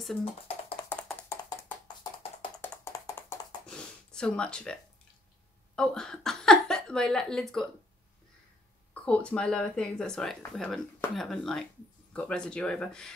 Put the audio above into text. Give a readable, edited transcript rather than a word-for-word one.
So much of it. Oh, my lid's got caught to my lower things. That's all right. We haven't like got residue over.